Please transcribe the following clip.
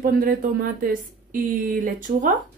Pondré tomates y lechuga.